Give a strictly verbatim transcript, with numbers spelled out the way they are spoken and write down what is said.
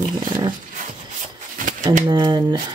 Here. And then